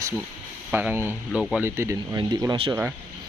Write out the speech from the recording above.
Parang low quality din or hindi ko lang sure ha.